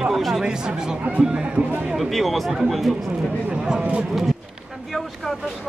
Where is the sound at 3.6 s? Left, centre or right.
Centre.